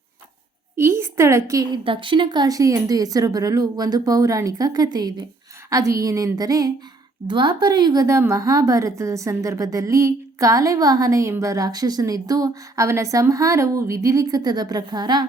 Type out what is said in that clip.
ಈ ಸ್ಥಳಕ್ಕೆ ದಕ್ಷಿಣ ಕಾಶಿ ಎಂದು ಹೆಸರು ಬರಲು ಒಂದು ಪೌರಾಣಿಕ ಕಥೆ ಇದೆ. ಅದು ಏನೆಂದರೆ, ದ್ವಾಪರ ಯುಗದ ಮಹಾಭಾರತದ ಸಂದರ್ಭದಲ್ಲಿ ಕಾಲವಾಹನ ಎಂಬ ರಾಕ್ಷಸನಿದ್ದು, ಅವನ ಸಂಹಾರವು ವಿಧಿಲಿಖಿತದ ಪ್ರಕಾರ.